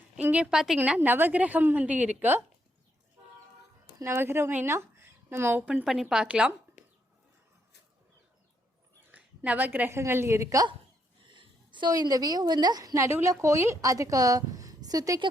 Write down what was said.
இங்கே பார்த்தீங்கன்னா நவகிரகம் வந்து இருக்குது. நவகிரகம் வேணால் நம்ம ஓப்பன் பண்ணி பார்க்கலாம். நவகிரகங்கள் இருக்குது. ஸோ இந்த வியூ வந்து நடுவில் கோயில், அதுக்கு சுற்றிக்க.